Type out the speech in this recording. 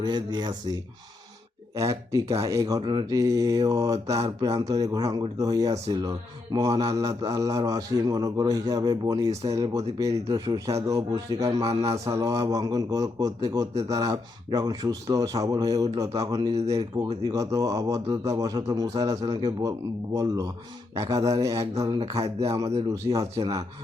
দিয়াছি। এক টিকা। এই ঘটনাটিও তার প্রান্তরে সংঘটিত হইয়াছিল। মহান আল্লাহর অসীম অনুগ্রহ হিসাবে বনি ইসরায়েলের প্রতি প্রেরিত সুস্বাদু ও পুষ্টিকর মান্না সালোয়া ভক্ষণ করতে করতে তারা যখন সুস্থ ও সবল হয়ে উঠল, তখন নিজেদের প্রকৃতিগত অভদ্রতাবশত মুসা আলাইহিস সালামকে বলল, একাধারে এক ধরনের খাদ্যে আমাদের রুচি হচ্ছে না।